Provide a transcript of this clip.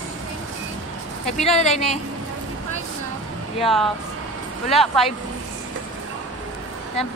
Eh, pila na din eh? 35 na. Yeah. Wala, 5.